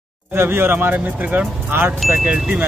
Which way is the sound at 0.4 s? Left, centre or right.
Right.